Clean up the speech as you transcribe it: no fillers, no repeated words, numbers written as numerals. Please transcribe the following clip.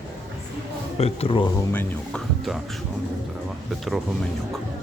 Петро Гуменюк. Так, що нам треба? Петро Гуменюк.